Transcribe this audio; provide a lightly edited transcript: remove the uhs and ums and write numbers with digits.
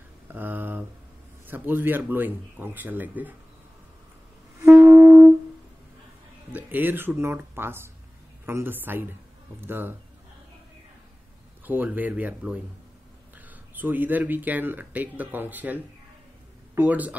Suppose we are blowing conch shell like this. The air should not pass from the side of the hole where we are blowing. So either we can take the conch shell towards